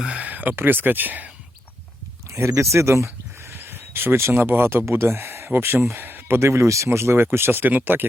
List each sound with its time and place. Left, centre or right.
0.1 s speech: right
2.6 s a sound: right
3.6 s speech: right